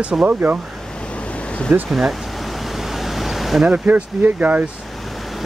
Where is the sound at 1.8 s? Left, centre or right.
Centre.